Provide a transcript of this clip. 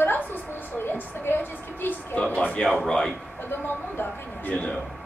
Раз услышал, я, честно говоря, очень скептически Thought like, "Yeah, right," Подумал, ну да, конечно. You know.